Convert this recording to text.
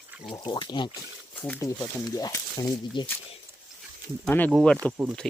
ઓહો, ક્યાંક ફૂટી હોતન ગયા ઘણી જગ્યાએ. અને ગુવાર તો પૂરું થઈ.